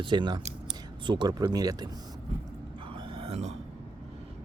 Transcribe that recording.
Цей на цукор проміряти. Ану.